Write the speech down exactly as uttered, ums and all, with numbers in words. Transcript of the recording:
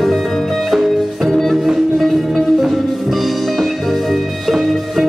(no speech)